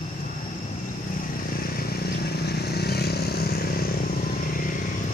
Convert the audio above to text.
(no speech)